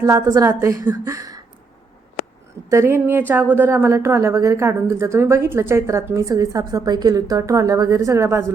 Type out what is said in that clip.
आतच राहते. तरी यांनी याच्या अगोदर आम्हाला ट्रॉल्या वगैरे काढून दिल्या. तुम्ही बघितलं, चैत्रात मी सगळी साफसफाई केली होती, ट्रॉल्या वगैरे सगळ्या बाजूला.